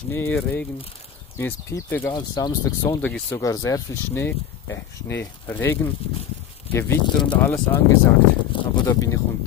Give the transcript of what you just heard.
Schnee, Regen. Mir ist piepegal, Samstag, Sonntag ist sogar sehr viel Schnee, Regen, Gewitter und alles angesagt. Aber da bin ich unter.